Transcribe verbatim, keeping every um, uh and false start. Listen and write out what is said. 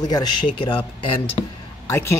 Got to shake it up, and I can't.